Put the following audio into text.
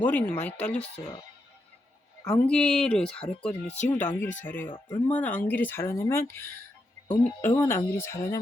머리는 많이 딸렸어요. 암기를 잘했거든요. 지금도 암기를 잘해요. 얼마나 암기를 잘하냐면.